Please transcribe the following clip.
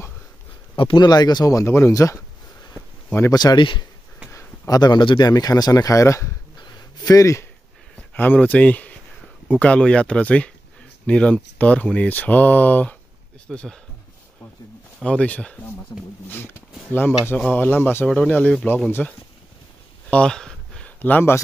अब पुनः लागेका छौँ भन्दा पनि हुन्छ। भने पछाडि आधा घन्टा जति हामी खानासाना खाएर फेरि हाम्रो चाहिँ उकालो यात्रा चाहिँ निरन्तर हुनेछ। यस्तो छ, आउँदैछ। लामभाषाबाट पनि अलि भ्लग हुन्छ। लामभाषा।